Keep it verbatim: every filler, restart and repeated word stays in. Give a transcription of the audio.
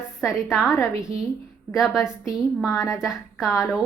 సరితా రవిః గభస్తి మానజః కాలో.